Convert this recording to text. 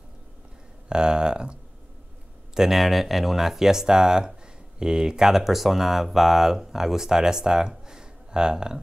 Tener en una fiesta y cada persona va a gustar esta.